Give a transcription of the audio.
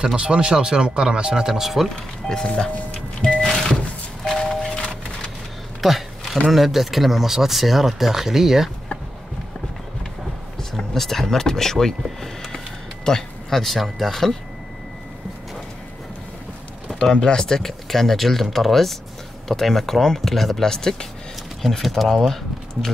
نص full، ان شاء الله بسوي مقارنة مع سوناتا نص full بإذن الله. طيب خلونا نبدا نتكلم عن مواصفات السيارة الداخلية. نفتح المرتبة شوي. طيب هذه السيارة الداخل، طبعا بلاستيك كأنه جلد مطرز، تطعيمه كروم، كل هذا بلاستيك. هنا في طراوه.